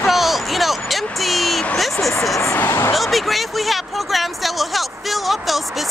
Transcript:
You know, empty businesses. It'll be great if we have programs that will help fill up those businesses.